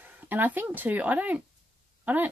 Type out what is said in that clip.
And I think too, I don't